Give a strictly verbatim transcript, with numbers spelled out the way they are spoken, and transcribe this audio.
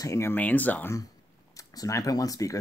In your main zone. So nine point one speakers.